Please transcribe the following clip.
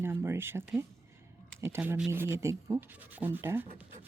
নাম্বারের সাথে এটা আমরা মিলিয়ে দেখব কোনটা।